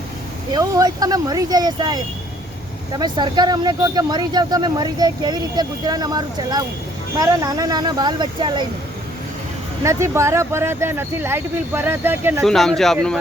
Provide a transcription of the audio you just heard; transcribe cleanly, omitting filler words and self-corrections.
એવું હોય તો અમે મરી જઈએ સાહેબ. તમે સરકાર અમને કહો કે મરી જાઓ તો અમે મરી જઈએ. કેવી રીતે ગુજરાન અમારું ચલાવવું? મારા નાના નાના બાલ બચ્ચા લઈને નથી ભાડા ભરાતા, નથી લાઇટ બિલ ભરાતા કે શું નામ છે આપનું?